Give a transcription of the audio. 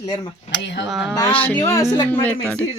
ನೀವ ಸೆಲೆಕ್ಟ್ ಮಾಡಿ.